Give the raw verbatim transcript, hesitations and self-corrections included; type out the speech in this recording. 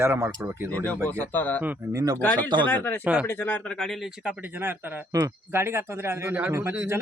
ಮಾಡ್ಕೊಡ್ಬೇಕು ಈ ರೋಡಿನ ಬಗ್ಗೆ. ನಿನ್ನೊಬ್ಬ ಸತ್ತ ಹೋದ. ಗಾಡಿಯಲ್ಲಿ ಜನ ಇರ್ತಾರೆ, ಸಿಕ್ಕಾಪಟ್ಟೆ ಜನ ಇರ್ತಾರೆ ಗಾಡಿಯಲ್ಲಿ, ಸಿಕ್ಕಾಪಟ್ಟೆ ಜನ ಇರ್ತಾರೆ. ಹ್ಮ್. ಗಾಡಿಗೆ ತೊಂದ್ರೆ ಆದ್ರೆ ಮತ್ತೆ ಜನ.